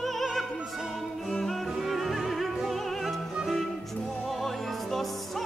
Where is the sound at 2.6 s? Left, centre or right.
Centre.